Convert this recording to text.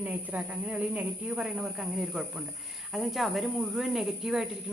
നേച്ചറാക്കുക. അങ്ങനെയുള്ള ഈ നെഗറ്റീവ് പറയുന്നവർക്ക് അങ്ങനെ ഒരു കുഴപ്പമുണ്ട്. അതെന്ന് വെച്ചാൽ അവർ മുഴുവൻ നെഗറ്റീവായിട്ടിരിക്കുന്ന.